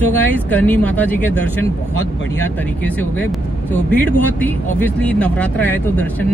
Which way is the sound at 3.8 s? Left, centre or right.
Centre.